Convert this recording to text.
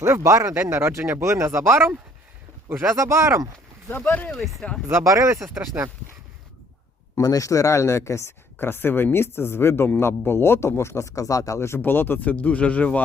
Були в бар на день народження, були не за баром, уже за баром. Забарилися. Забарилися страшне. Ми знайшли реально якесь красиве місце з видом на болото, можна сказати, але ж болото — це дуже жива.